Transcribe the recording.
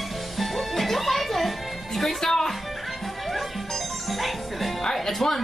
It's a green star! Excellent. Alright, that's one.